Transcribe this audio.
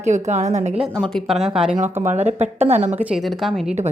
വെക്കുകയാണെന്നുണ്ടെങ്കിൽ നമുക്ക് ഈ പറഞ്ഞ കാര്യങ്ങളൊക്കെ വളരെ പെട്ടെന്ന് തന്നെ നമുക്ക് ചെയ്തെടുക്കാൻ വേണ്ടിയിട്ട് പറ്റും.